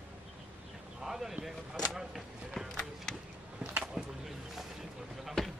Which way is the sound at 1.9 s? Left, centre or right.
Centre.